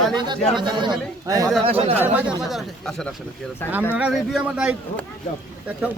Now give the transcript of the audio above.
আপনারা দুই আমার দায়িত্ব।